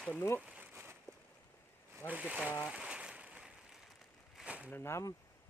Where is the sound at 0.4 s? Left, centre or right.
Centre.